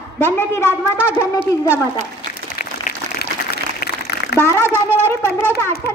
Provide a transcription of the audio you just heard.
धन्य ती राजमाता, धन्य ती जिजामाता. 12 जानेवारी 1598.